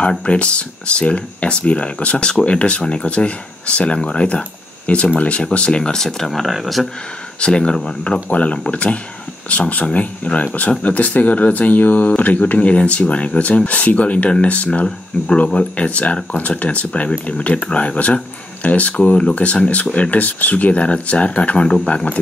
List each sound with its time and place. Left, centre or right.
0.1 s speech: left; by 6.9 s centre
7.3 s speech: left